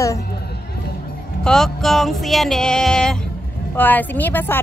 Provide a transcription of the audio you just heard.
ຂໍກອງເຊຍແດ່ ເພາະວ່າຊິມີປາສາດ